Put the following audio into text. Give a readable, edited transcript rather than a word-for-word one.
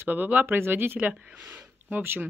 Бла-бла-бла, производителя. В общем,